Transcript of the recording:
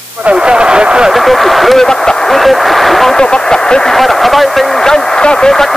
また内山、レフト、レフト、井上バッタ、グート、グートバッタ、フェンス前だ、課題点ジャンプ、さあ、到着。